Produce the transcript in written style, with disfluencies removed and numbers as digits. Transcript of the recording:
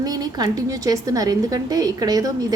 Continue చేస్తున్నారు. ఎందుకంటే ఇక్కడ ఏదో మీ